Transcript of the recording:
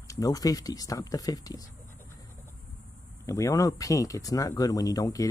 No 50s. Stop the 50s. And we all know pink, it's not good when you don't get